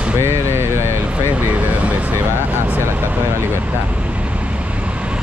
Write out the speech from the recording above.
Ver el ferry de donde se va hacia la Estatua de la Libertad.